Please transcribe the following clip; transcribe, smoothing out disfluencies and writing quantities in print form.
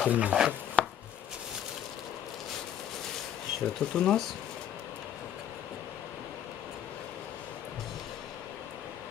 Кімнаті. Що тут у нас?